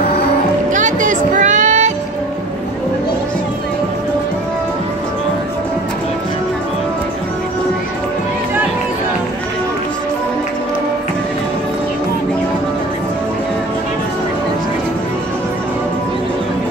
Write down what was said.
Got this, Brooke!